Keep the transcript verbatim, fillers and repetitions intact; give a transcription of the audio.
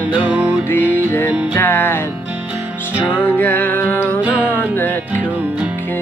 O D'd and died, strung out on that cocaine.